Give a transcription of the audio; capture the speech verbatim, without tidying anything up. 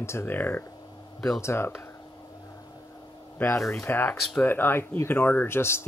Into their built-up battery packs, but I you can order just